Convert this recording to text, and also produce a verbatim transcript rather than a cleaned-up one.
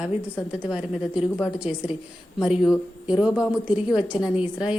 దావీదు సంతతి వారి మీద తిరుగుబాటు చేసిరి. మరియు యరొబాము తిరిగి వచ్చెనని ఇశ్రాయేలు.